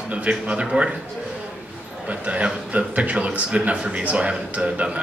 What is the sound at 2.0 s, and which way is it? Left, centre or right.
Speech, right.